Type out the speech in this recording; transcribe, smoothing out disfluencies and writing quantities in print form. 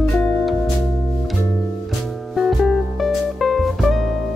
(no speech)